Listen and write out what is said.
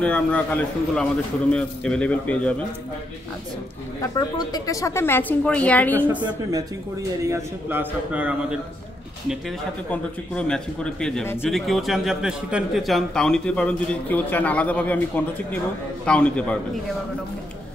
আমরা কালেকশনগুলো আমাদের শোরুমে অ্যাভেলেবেল পেয়ে যাবেন। আচ্ছা, তারপর প্রত্যেকটার সাথে ম্যাচিং করে ইয়াররিংস। সাথে আপনি ম্যাচিং করে ইয়ারিং আছে, প্লাস আপনার আমাদের নেকলেসের সাথে কণ্ঠচিক করে ম্যাচিং করে পেয়ে যাবেন। যদি কেউ চান যে আপনি সীতা নিতে চান তাও নিতে পারবেন, যদি কেউ চান আলাদাভাবে আমি কণ্ঠচিক নেব তাও নিতে পারবেন। নিতে পারবেন, ওকে।